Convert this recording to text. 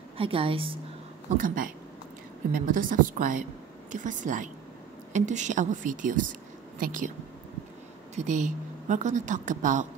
Hi guys, welcome back. Remember to subscribe, give us a like, and to share our videos. Thank you. Today, we're going to talk about